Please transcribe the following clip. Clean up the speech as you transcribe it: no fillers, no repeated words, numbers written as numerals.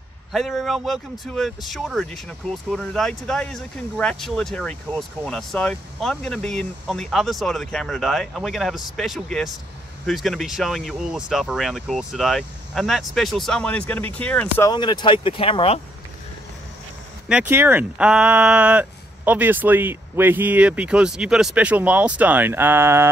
Hey there everyone, welcome to a shorter edition of Course Corner today. Today is a congratulatory Course Corner. So I'm going to be in on the other side of the camera today, and we're going to have a special guest who's going to be showing you all the stuff around the course today. And that special someone is going to be Keighran. So I'm going to take the camera. Now Keighran, obviously we're here because you've got a special milestone.